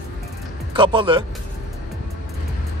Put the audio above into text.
Kapalı.